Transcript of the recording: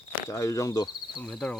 자, 이 정도. 좀 매달아.